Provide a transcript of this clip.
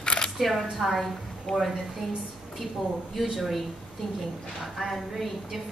Stereotype or the things people usually thinking about. I am very different.